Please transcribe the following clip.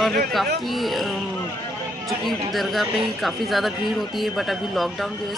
और काफ़ी जो कि दरगाह पे ही काफ़ी ज़्यादा भीड़ होती है, बट अभी लॉकडाउन की वजह।